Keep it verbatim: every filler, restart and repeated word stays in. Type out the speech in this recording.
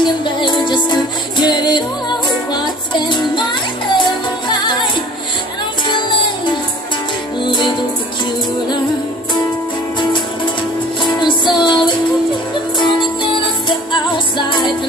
In bed just to get it all out what's in my head. And I'm feeling a little peculiar. And so I wake up in the morning and I step outside.